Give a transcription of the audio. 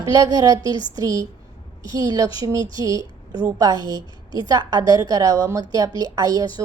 आपल्या घरातील स्त्री ही लक्ष्मीची रूप आहे, तिचा आदर करावा, मग ती आपली आई असो.